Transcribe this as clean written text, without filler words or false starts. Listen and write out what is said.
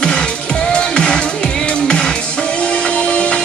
Can you hear me?